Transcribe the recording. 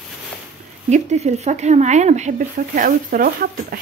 جبت في الفاكهة معايا، أنا بحب الفاكهة قوي بصراحة، بتبقى.